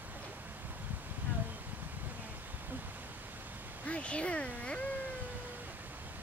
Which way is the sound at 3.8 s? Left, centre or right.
Centre.